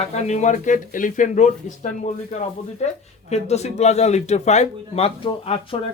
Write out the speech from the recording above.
Dhaka New Market, Elephant Road, Eastern মল্লিকার অপোজিটে Ferdousi plaza, লিফটের 5, মাত্র 800 টাকা।